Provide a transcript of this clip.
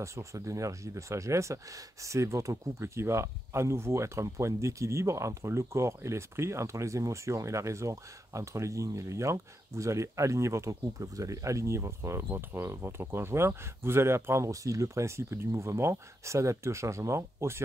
Source d'énergie, de sagesse. C'est votre couple qui va à nouveau être un point d'équilibre entre le corps et l'esprit, entre les émotions et la raison, entre le yin et le yang. Vous allez aligner votre couple, vous allez aligner votre conjoint. Vous allez apprendre aussi le principe du mouvement, s'adapter au changement, aux